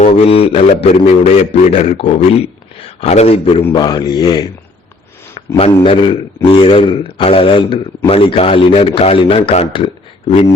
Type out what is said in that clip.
கோவில் நல்ல பெருமையுடைய பீடர் கோவில் அரதை பெரும்பாலியே. மன்னர் நீரர் அழலர் மணி காலினர், காலினா காற்று,